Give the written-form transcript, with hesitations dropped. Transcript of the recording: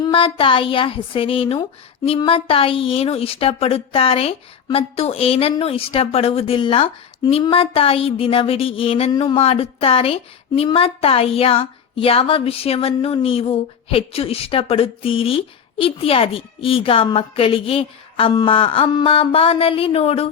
ನಿಮ್ಮ ತಾಯಿಯ ಹೆಸರೇನು? ನಿಮ್ಮ ತಾಯಿ ಏನು ಇಷ್ಟಪಡುತ್ತಾರೆ ಮತ್ತು ಏನನ್ನು ಇಷ್ಟಪಡುವುದಿಲ್ಲ? ನಿಮ್ಮ ತಾಯಿ ದಿನವಿಡೀ ಏನನ್ನು ಮಾಡುತ್ತಾರೆ? ನಿಮ್ಮ ತಾಯಿಯ ಯಾವ ವಿಷಯವನ್ನು ನೀವು ಹೆಚ್ಚು ಇಷ್ಟಪಡುತ್ತೀರಿ? ಇತ್ಯಾದಿ. ಈಗ ಮಕ್ಕಳಿಗೆ ಅಮ್ಮ ಅಮ್ಮ ಬಾನಲಿ ನೋಡು.